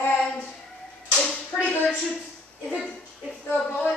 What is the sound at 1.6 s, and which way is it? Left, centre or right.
Speech, left.